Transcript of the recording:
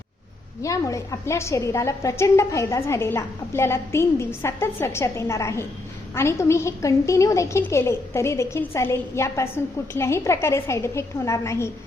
यामुळे आपल्या शरीराला प्रचंड फायदा झालेला आपल्याला 3 दिवसातच लक्षात येणार आहे. आणि तुम्ही हे कंटिन्यू देखील केले तरी देखील चालेल, यापासून कुठल्याही प्रकारे साईड इफेक्ट होणार नाही.